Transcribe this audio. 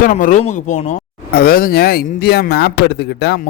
நம்ம ரூமுக்கு போகணும். அதாவதுங்க இந்தியா மேப் எடுத்துக்கிட்டால்.